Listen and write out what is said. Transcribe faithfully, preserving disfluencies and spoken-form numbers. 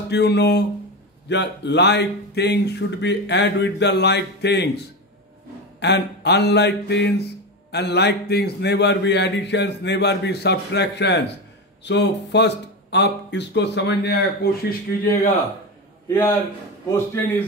You know the like things should be add with the like things and unlike things and like things never be additions, never be subtractions. So first आप इसको समझने का कोशिश कीजिएगा। Here question is.